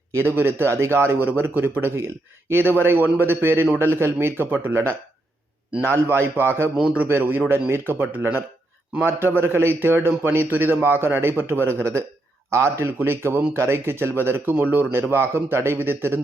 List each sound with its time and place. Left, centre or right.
0.1 s a man's voice: right
6.9 s a man's voice: right